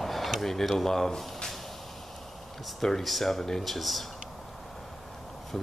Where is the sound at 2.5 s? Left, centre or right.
Centre.